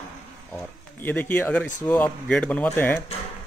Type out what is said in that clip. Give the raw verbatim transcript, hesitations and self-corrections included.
और ये देखिए, अगर इसको आप गेट बनवाते हैं।